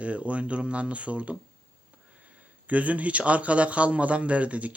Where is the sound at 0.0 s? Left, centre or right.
Right.